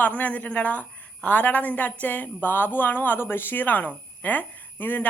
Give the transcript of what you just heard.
പറഞ്ഞു തന്നിട്ടുണ്ടടാ. ആരാടാ നിന്റെ അച്ഛൻ? ബാബു ആണോ അതോ ബഷീറാണോ? നീ നിന്റെ